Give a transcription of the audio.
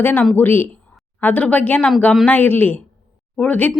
ನಮ್ಮ ಗುರಿ. ಅದ್ರ ಬಗ್ಗೆ ನಮ್ಮ ಗಮನ ಇರಲಿ. ಉಳ್ದಿದ್ದು.